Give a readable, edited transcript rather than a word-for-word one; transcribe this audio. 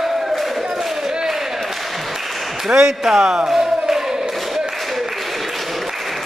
30.